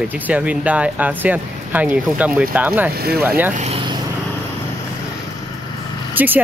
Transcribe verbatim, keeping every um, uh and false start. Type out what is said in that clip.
Về chiếc xe Hyundai Accent hai nghìn không trăm mười tám này quý vị bạn nhé. Chiếc xe.